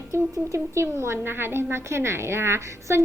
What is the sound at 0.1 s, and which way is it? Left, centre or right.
A woman's voice, right.